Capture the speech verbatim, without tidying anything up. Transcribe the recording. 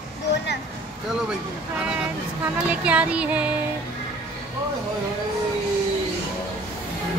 दो ना। चलो भाई, खाना खाते हैं। खाना लेके आ रही है। ओए होए होए।